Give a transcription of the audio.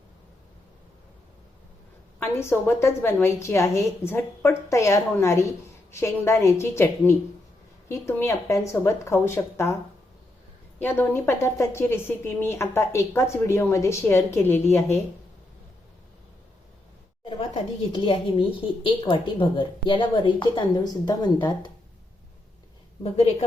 आणि सोबतच बनवायची आहे झटपट तयार होणारी शेंगदाण्याची चटणी. ही तुम्ही अप्प्यांसोबत खाऊ शकता. या दोन्ही पदार्थांची रेसिपी मी आता एकाच व्हिडिओमध्ये शेअर केलेली आहे. सर्वात आधी घेतली आहे मी ही एक वाटी भगर. याला वरईचे तांदूळसुद्धा म्हणतात. भगर एका